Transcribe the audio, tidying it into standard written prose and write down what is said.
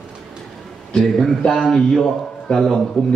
Te mynta ngi ïoh ka long kumne.